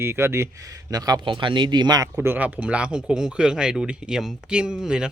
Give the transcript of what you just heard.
ก็ดีนะครับ ของคันนี้ดีมากคุณดูครับผมล้างห้องเครื่องให้ดูดิเอี่ยมกิ้มเลยนะ